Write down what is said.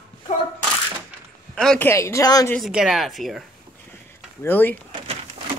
Okay, your challenge is to get out of here. Really?